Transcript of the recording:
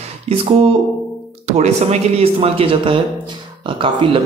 इसको थोड़े समय के लिए इस्तेमाल किया जाता है, काफ़ी लंबे।